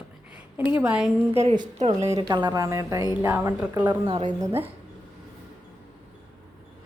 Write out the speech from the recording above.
എനിക്ക് ഭയങ്കര ഇഷ്ടമുള്ള ഒരു കളറാണ് കേട്ടോ ഈ ലാവൻഡർ കളർ എന്ന് പറയുന്നത്.